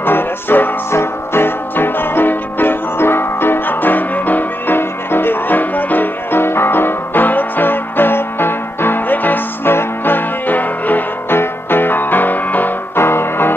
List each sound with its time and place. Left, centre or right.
0.0 s music: left